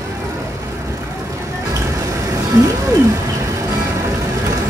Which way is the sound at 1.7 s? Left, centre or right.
Right.